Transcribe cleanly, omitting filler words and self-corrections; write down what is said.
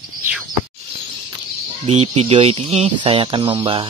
Di video ini saya akan membahas.